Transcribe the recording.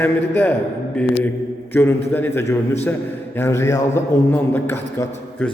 Təmiri də görüntüdə necə görünürsə, yəni realda ondan da qat-qat gözəl.